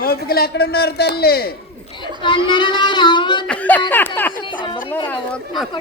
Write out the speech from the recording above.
గోపికలు ఎక్కడున్నారు తల్లి? తొందరలో రాబోతున్నారు తల్లి. తొందరలో రాబోతున్నారు.